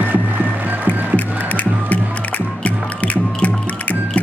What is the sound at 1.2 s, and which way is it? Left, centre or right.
Music, left.